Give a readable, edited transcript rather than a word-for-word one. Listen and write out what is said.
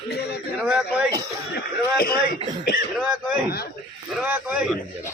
21,000, 21,000, 21,000, 21,000.